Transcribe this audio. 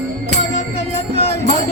परत येतोय.